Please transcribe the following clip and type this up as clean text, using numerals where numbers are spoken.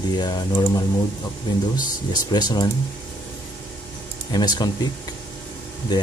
The normal mode of Windows, just press run, msconfig, then